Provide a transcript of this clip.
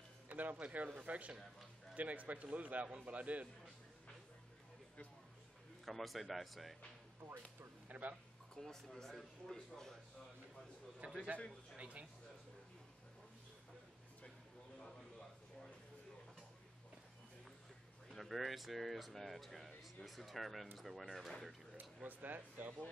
And then I played Herald of Perfection. Didn't expect to lose that one, but I did. Como se dice? Enter battle. Como se dice bitch? 10 to attack. 18. In a very serious match, guys. This determines the winner of our 13 person. Was that double?